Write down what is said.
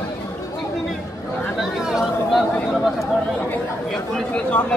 यहाँ पुलिसले।